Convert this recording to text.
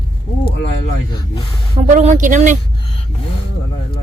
โอ้อร่อยอร่อยเชียว ของปรุงมากินน้ำเนี่ย กินเยอะอร่อยอร่อ